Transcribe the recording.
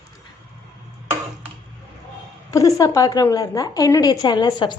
புதுசாக பார்க்குறவங்களா இருந்தால் என்னுடைய சேனலை.